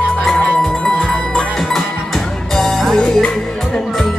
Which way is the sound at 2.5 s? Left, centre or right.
Centre.